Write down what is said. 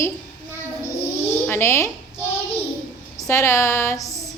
અને કેરી. સરસ.